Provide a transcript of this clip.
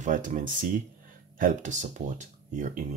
Vitamin C help to support your immune.